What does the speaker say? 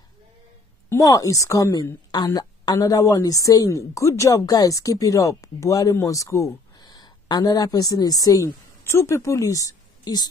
More is coming. And another one is saying, good job guys, keep it up. Buhari must go. Another person is saying, two people is.